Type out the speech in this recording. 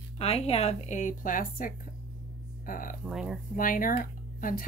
I have a plastic liner on